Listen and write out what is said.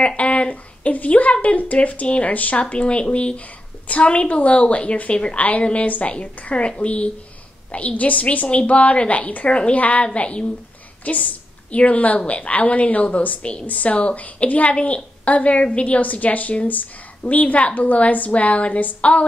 And if you have been thrifting or shopping lately, tell me below what your favorite item is that you just recently bought or that you currently have that you're in love with. I want to know those things. So if you have any other video suggestions, leave that below as well. And as always,